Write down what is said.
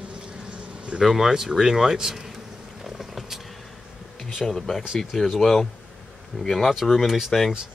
Your dome lights, your reading lights. Give you a shot of the back seat here as well. Again, lots of room in these things.